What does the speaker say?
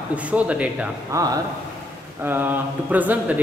To show the data or to present the